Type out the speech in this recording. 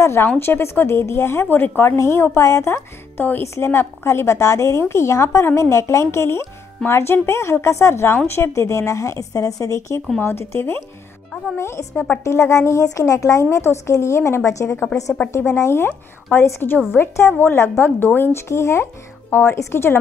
Round shape इसको दे दिया है, वो रिकॉर्ड नहीं हो पाया था तो इसलिए मैं आपको खाली बता दे रही हूँ कि यहाँ पर हमें नेकलाइन के लिए मार्जिन पे हल्का सा राउंड शेप दे देना है, इस तरह से देखिए घुमाव देते हुए। अब हमें इसमें पट्टी लगानी है इसकी नेकलाइन में, तो उसके लिए मैंने बचे हुए कपड़े से पट्टी बनाई है और इसकी जो विड्थ है वो लगभग 2 इंच की है और इसकी जो